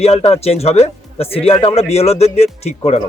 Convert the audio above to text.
সিরিয়ালটা চেঞ্জ হবে, তা সিরিয়ালটা আমরা বিএলওদের দিয়ে ঠিক করে নেবো।